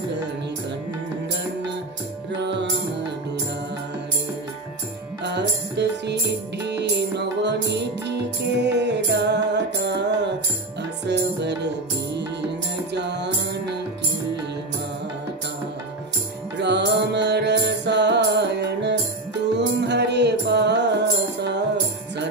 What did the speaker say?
निकंदन राम दुलारे। अष्ट सिद्धि नवनिधि के दाता, असबर दीन जानकी माता। राम रसायन तुम्हारे पासा।